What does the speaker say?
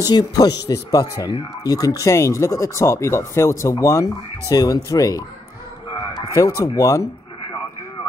As you push this button, you can change. Look at the top, you've got filter 1, 2 and 3. Filter 1.